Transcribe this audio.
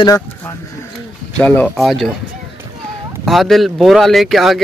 ना। चलो आ जाओ। आदिल बोरा लेके आ गया।